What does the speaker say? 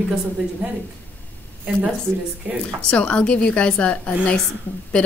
Because of the genetic. And that's really scary. So I'll give you guys a nice bit.